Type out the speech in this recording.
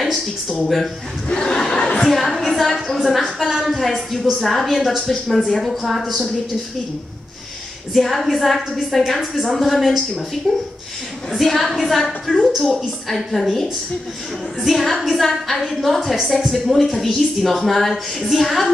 Einstiegsdroge. Sie haben gesagt, unser Nachbarland heißt Jugoslawien, dort spricht man Serbokroatisch und lebt in Frieden. Sie haben gesagt, du bist ein ganz besonderer Mensch, geh mal ficken. Sie haben gesagt, Pluto ist ein Planet. Sie haben gesagt, I did not have sex mit Monika, wie hieß die nochmal? Sie haben